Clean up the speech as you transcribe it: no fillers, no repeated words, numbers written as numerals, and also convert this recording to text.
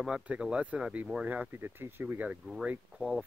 Come up, take a lesson. I'd be more than happy to teach you. We got a great qualified.